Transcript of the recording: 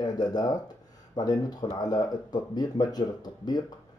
إعدادات، بعدين ندخل على التطبيق، متجر التطبيق.